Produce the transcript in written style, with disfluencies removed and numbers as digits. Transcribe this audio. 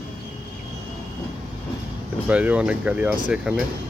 এর বাইরেও অনেক গাড়ি আছে এখানে।